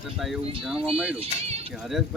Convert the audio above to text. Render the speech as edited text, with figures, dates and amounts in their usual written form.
કરતાં એવું જાણવા મળ્યું કે હરેશભાઈ.